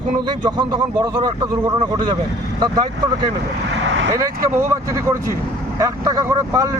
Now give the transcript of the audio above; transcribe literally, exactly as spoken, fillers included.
কোনোদিন যখন তখন বড় সড়ো একটা দুর্ঘটনা ঘটে যাবে, তার দায়িত্বটা কে নেবে? এনএইচকে বহুবার চিঠি করেছি, এক টাকা করে পার।